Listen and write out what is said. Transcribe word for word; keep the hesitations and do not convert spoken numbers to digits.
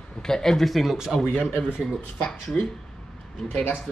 Okay, everything looks O E M, everything looks factory. Okay, that's the